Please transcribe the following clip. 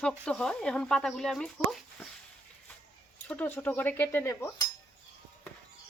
শক্ত হয়। এখন পাতাগুলি আমি খুব ছোট ছোট করে কেটে নেব।